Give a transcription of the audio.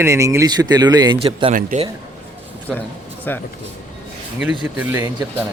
నేను ఇంగ్లీషు తెలుగులో ఏం చెప్తానంటే సార్. ఇంగ్లీషు తెలుగులో ఏం చెప్తానంటే.